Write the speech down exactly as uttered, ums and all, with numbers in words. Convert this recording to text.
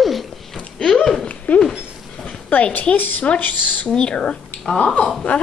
Mm. Mm. But it tastes much sweeter. Oh.